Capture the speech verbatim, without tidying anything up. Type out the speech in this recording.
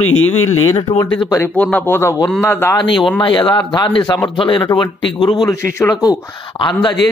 ఏమీ లేనటువంటిది పరిపూర్ణ బోధ. ఉన్న దాని ఉన్న యథార్థాన్ని సమర్థులైనటువంటి గురువులు శిష్యులకు అందజేసి.